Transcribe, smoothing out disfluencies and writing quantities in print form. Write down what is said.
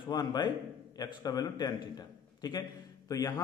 1 by x का value tan theta, ठीक है। तो यहाँ।